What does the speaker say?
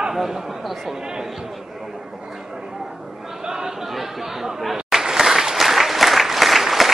Na parasolem obejrzeć. Gdzie ty kurde?